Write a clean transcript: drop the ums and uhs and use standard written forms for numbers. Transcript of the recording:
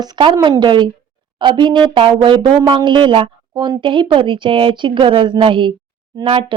नमस्कार मंडळी, अभिनेता वैभव मांगलेला कोणत्याही परिचयाची गरज नाही. नाटक.